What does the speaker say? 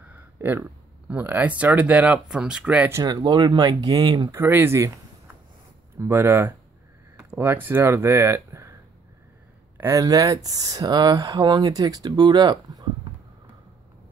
I started that up from scratch and it loaded my game crazy. But I'll exit out of that. And that's how long it takes to boot up.